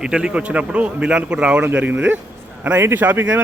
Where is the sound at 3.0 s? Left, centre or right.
Centre.